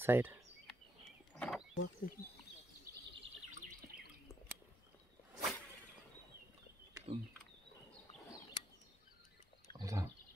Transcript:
Side. Alter.